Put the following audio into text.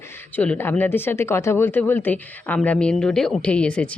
চলুন, আপনাদের সাথে কথা বলতে বলতে আমরা মেন রোডে উঠেই এসেছি।